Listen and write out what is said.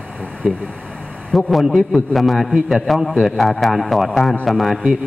โอเค ทุกคนที่ฝึกสมาธิจะต้องเกิดอาการต่อต้านสมาธิ